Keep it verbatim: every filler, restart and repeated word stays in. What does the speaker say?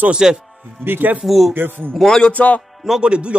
Son sef, be careful. Be careful. One your talk, no go dey do your.